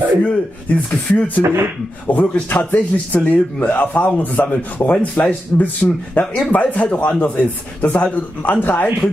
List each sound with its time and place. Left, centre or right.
0.2 s a man's voice: left
1.4 s speech: right
2.0 s a man's voice: left